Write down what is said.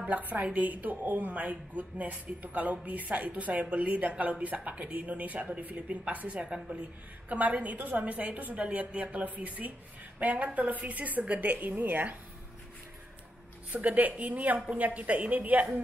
Black Friday itu, oh my goodness, itu kalau bisa itu saya beli, dan kalau bisa pakai di Indonesia atau di Filipina pasti saya akan beli. Kemarin itu suami saya itu sudah lihat-lihat televisi. Bayangkan televisi segede ini ya. Segede ini yang punya kita ini dia.